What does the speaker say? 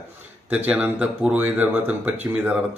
त्याच्यानंतर पूर्व विदर्भात आणि पश्चिम विदर्भात.